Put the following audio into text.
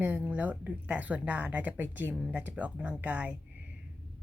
นึงแล้วแต่ส่วนดาดาจะไปจิมดาจะไปออกกำลังกาย